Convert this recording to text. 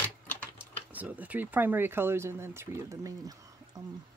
So the three primary colors and then three of the main.